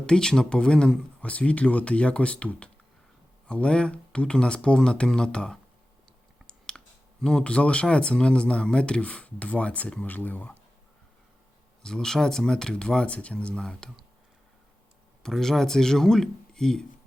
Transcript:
Теоретично повинен освітлювати якось тут. Але тут у нас повна темнота. Ну, от залишається, ну, я не знаю, метрів 20, можливо. Залишається метрів 20, я не знаю там. Проїжджає цей Жигуль і.